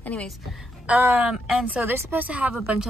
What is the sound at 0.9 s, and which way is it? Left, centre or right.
Speech, centre.